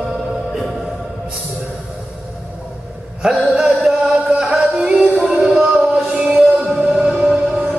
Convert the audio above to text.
بسم الله. هل أتاك حديث الغاشية؟